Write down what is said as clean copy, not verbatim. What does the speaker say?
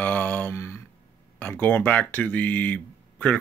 I'm going back to the critical.